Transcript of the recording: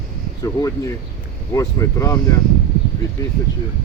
Сьогодні 8 травня.